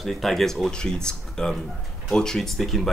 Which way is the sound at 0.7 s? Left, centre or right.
Centre.